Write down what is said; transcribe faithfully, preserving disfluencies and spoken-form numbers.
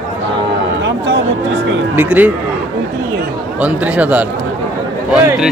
দাম চাও বত্রিশ করে। বিক্রি? উনত্রিশ। উনত্রিশ হাজার, উনত্রিশ।